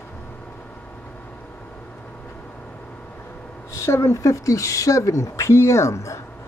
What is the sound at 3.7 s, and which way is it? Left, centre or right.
Speech, left.